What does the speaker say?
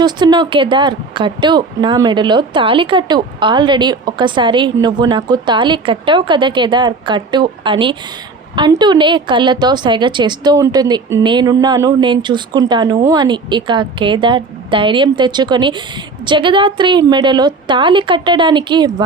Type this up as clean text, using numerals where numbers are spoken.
చూస్తున్నావు కేదార్? కట్టు, నా మెడలో తాళి కట్టు. ఆల్రెడీ ఒకసారి నువ్వు నాకు తాళి కట్టావు కదా కేదార్, కట్టు అని అంటూనే కళ్ళతో సైగ చేస్తూ ఉంటుంది. నేనున్నాను, నేను చూసుకుంటాను అని. ఇక కేదార్ ధైర్యం తెచ్చుకొని జగదాత్రి మెడలో తాళి కట్టడానికి.